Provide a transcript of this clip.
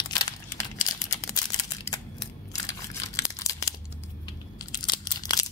(no speech)